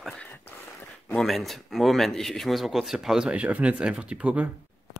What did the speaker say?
Moment, Moment, ich muss mal kurz hier Pause machen. Ich öffne jetzt einfach die Puppe.